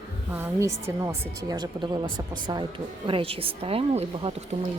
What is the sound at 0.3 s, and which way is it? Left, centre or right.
A woman's voice, centre.